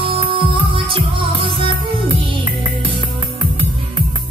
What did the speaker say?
Cho rất nhiều.